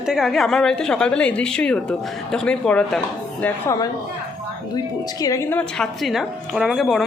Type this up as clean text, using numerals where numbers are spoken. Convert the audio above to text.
থেকে আগে আমার বাড়িতে সকালবেলা এই দৃশ্যই হতো যখন আমি পড়াতাম। দেখো আমার দুই পুচকি, এরা কিন্তু আমার ছাত্রী না, ওরা আমাকে বড়।